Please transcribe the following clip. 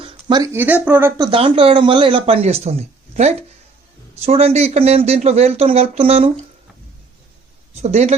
మరి ఇదే ప్రోడక్ట్ దాంట్లో వేయడం వల్ల ఇలా పనిచేస్తుంది, రైట్? చూడండి, ఇక్కడ నేను దీంట్లో వేలుతో కలుపుతున్నాను. సో దీంట్లో.